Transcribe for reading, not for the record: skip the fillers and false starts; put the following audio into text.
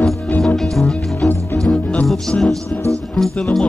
Απόψε θέλω μόνο.